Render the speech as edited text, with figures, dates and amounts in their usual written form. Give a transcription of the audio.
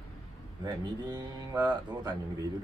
ね、みりんはどのタイミングで入れる？